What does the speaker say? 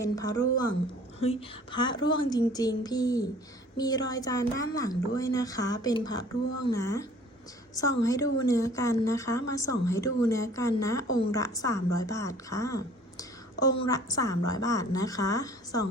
เป็นพระร่วงเฮ้ยพระร่วงจริงๆพี่ มีรอยจานด้านหลังด้วยนะคะ เป็นพระร่วงนะ ส่องให้ดูเนื้อกันนะคะ มาส่องให้ดูเนื้อกันนะ องค์ละ300 บาทค่ะ องค์ละ300 บาทนะคะส่อง